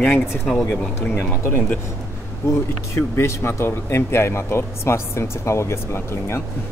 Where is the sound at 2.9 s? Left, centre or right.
Left.